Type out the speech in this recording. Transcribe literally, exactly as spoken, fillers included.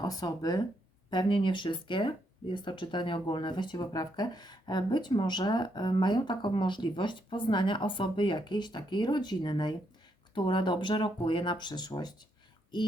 Osoby, pewnie nie wszystkie, jest to czytanie ogólne, weźcie poprawkę, być może mają taką możliwość poznania osoby jakiejś takiej rodzinnej, która dobrze rokuje na przyszłość.